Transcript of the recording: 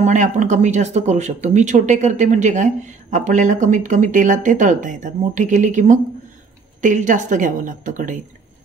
आपण कमी जास्त करू शकतो. मी छोटे करते म्हणजे काय, आपल्याला कमीत कमी तेलात ते तळता येतात. मोठे केले की मग तेल जास्त घ्यावं लागतं कढईत.